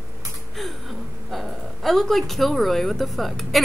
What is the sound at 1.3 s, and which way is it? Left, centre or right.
A woman's voice, centre.